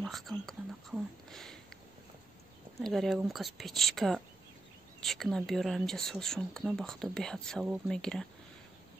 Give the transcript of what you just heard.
Маҳкам кунанд ақаллан. Агар ягон кас печка чӣ куна, биёра, ҳамҷа созшон куна, ба худо, беҳад савоб мегира.